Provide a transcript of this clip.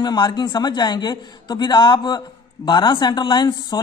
में मार्किंग समझ जाएंगे तो फिर आप 12 सेंटर लाइन, 16।